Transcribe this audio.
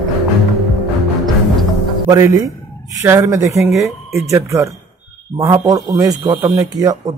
बरेली शहर में देखेंगे इज्जत घर, महापौर उमेश गौतम ने किया।